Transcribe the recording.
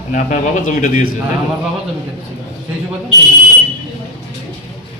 মানে আপনার বাবা জমিটা দিয়েছে, তাই তো? হ্যাঁ, আমার বাবা জমিটা দিয়েছিল, সেই সুবাদে।